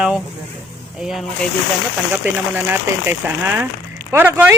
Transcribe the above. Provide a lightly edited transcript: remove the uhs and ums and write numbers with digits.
Ayan mga kaibigan, no, tanggapin na muna natin kaysa ha. Kora koy.